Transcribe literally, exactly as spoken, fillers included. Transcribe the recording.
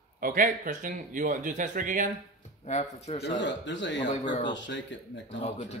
Okay, Christian, you want to do a test drink again? Yeah, for sure. There's a there's a uh, purple shake at McDonald's. All good to